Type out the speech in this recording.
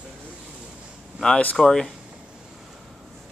Nice, Corey.